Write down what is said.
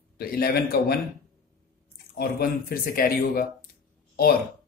तो 11 का 1 और 1 फिर से कैरी होगा, और।